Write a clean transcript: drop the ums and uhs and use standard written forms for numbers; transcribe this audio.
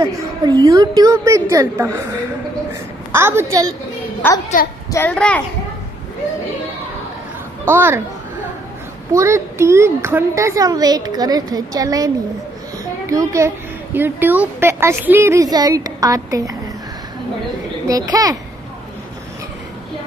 और यूट्यूब भी चलता। अब चल रहा है। और पूरे 3 घंटे से हम वेट कर रहे थे, चले नहीं है, क्योंकि यूट्यूब पे असली रिजल्ट आते हैं। देखें।